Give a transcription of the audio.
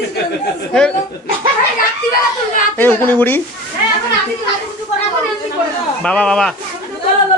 এই উকুনি বুড়ি। বাবা বাবা।